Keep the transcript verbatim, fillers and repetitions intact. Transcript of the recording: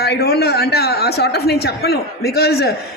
I don't know, అంటే ఆ sort of నేను చెప్పను because.